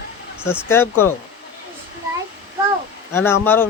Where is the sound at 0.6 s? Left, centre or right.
Centre.